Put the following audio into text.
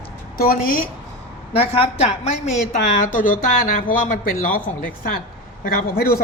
ตัวนี้ นะครับจะไม่มีตาโตโยต้านะ เพราะว่ามันเป็นล้อของ Lexus นะครับผมให้ดู